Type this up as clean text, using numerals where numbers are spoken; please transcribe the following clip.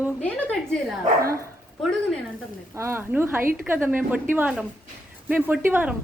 నేను కట్ చేయలా, పొడుగు నేను అంటుంది. నువ్వు హైట్ కదా, మేము పొట్టి వాళ్ళం, మేము పొట్టివారం.